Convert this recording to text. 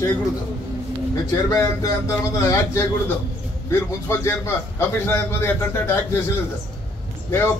చేయకూడదు. నేను చైర్మన్ అంటే ఎంత మంది యాక్ట్ చేయకూడదు. మీరు municipal chairman commissioner అయిన మంది ఎట్టంటే యాక్ట్ చేసేలేదు. మేము.